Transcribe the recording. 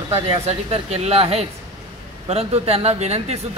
करतात यासाठी तर केलेलं आहेच, परंतु त्यांना विनंतीसुद्धा.